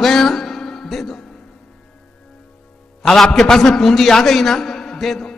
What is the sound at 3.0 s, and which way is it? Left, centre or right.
A man's voice, centre.